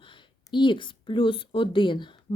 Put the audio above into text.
Х плюс 1.